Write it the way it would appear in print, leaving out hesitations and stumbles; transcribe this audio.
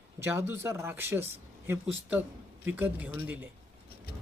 जादूचा राक्षस हे पुस्तक विकत घेऊन दिले.